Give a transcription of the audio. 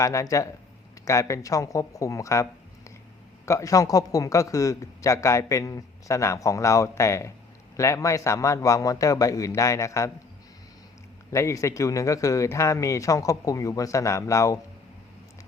การ์ดนั้นจะ กลายเป็นช่องควบคุมครับ ก็ช่องควบคุมก็คือจะกลายเป็นสนามของเราแต่และไม่สามารถวาง monster ใบอื่นได้นะครับ และอีก skill หนึ่งก็คือถ้ามีช่องควบคุมอยู่บนสนามเรา